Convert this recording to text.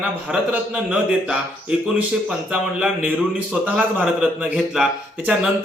भारतरत्न न देता 1955ला नेहरूंनी स्वतःलाच भारतरत्न घेतला. त्याच्यानंतर.